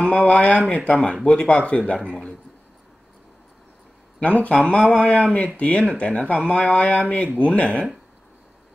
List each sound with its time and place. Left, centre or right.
0.0 s speech: left
4.2 s speech: left